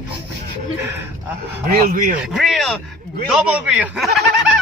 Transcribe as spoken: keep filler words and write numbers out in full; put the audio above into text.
Grill, grill. Grill! Double grill!